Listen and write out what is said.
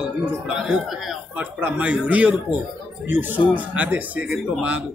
Alguns ou para pouco, mas para a maioria do povo. E o SUS há de ser retomado.